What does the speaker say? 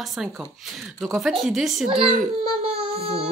5 ans. Donc en fait, l'idée c'est de...